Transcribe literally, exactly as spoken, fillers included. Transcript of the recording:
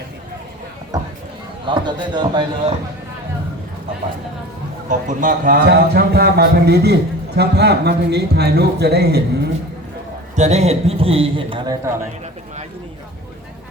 เราจะได้เดินไปเลย เอาไป ขอบคุณมากครับ ช่างช่างภาพมาทางนี้ที่ช่างภาพมาทางนี้ถ่ายรูปจะได้เห็น จะได้เห็นพิธีเห็นอะไรต่ออะไร